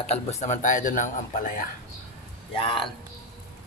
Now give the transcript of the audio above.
Talbos naman tayo doon ng ampalaya. Yan.